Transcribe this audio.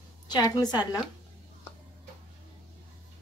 Chaat masala.